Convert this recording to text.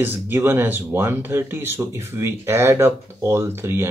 Is given as 130. So if we add up all three